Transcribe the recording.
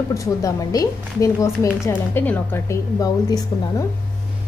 ఇప్పుడు చూద్దామండి. దీనికోసం ఏం చేయాలంటే నేను ఒకటి బౌల్ తీసుకున్నాను.